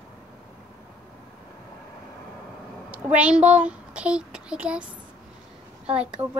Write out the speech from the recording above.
Rainbow cake, I guess. I like a